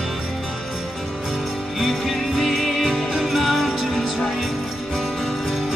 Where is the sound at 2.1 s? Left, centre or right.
Centre.